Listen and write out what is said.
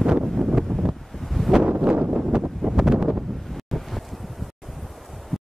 (no speech)